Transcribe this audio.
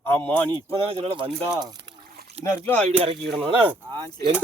ஆமா, நீ இப்பதானே சொன்னால வந்தா என்ன இருக்குல்ல, இப்படி இறக்கிடணும்னா. எங்க?